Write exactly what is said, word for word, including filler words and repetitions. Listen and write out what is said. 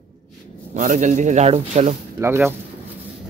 मारो जल्दी से झाड़ू, चलो लग जाओ।